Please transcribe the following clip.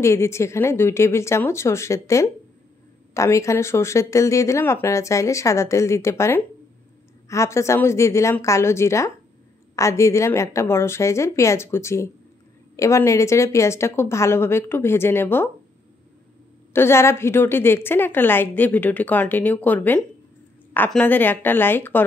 দিয়ে দিচ্ছি এখানে 2 টেবিল চামচ সর্ষের তেল। তো আমি এখানে সর্ষের তেল দিয়ে দিলাম, আপনারা চাইলে সাদা তেল দিতে পারেন। হাফ চা চামচ দিয়ে দিলাম কালো জিরা, আর দিয়ে দিলাম একটা বড় সাইজের পেঁয়াজ কুচি। এবার নেড়েচেড়ে পেঁয়াজটা খুব ভালোভাবে একটু ভেজে নেব। তো যারা ভিডিওটি দেখছেন একটা লাইক দিয়ে ভিডিওটি কন্টিনিউ করবেন। আপনাদের একটা লাইক।